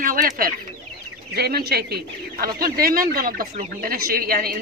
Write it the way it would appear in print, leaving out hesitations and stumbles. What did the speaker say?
ولا فرخ زي ما أنتم شايفين. على طول دايما بنضف لهم، يعني.